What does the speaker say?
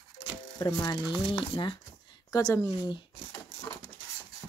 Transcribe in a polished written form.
ประมาณนี้นะ ก็จะมี